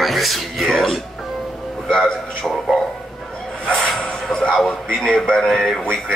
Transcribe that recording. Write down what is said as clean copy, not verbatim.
Risky, yes. But God's in control of all. Because I was beating everybody every weekly.